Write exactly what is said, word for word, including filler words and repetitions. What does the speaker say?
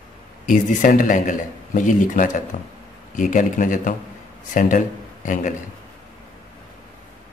Is the central angle है। मैं ये लिखना चाहता हूँ, ये क्या लिखना चाहता हूँ, सेंट्रल एंगल है।